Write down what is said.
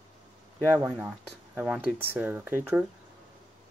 Yeah, why not? I want its locator.